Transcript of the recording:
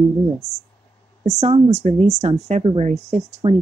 Lewis. The song was released on February 5,